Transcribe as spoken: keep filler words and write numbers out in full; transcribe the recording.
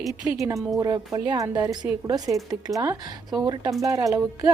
இட்லிக்கு நம்ம ஊற வைப்போம் இல்லையா, அந்த அரிசியை கூட சேர்த்துக்கலாம். ஸோ ஒரு டம்ளர் அளவுக்கு.